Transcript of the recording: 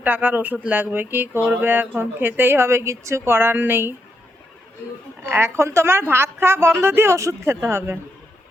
টাকার ওষুধ লাগবে। কি করবে এখন, খেতেই হবে, কিচ্ছু করার নেই। এখন তোমার ভাত খাওয়া বন্ধ দিয়ে ওষুধ খেতে হবে।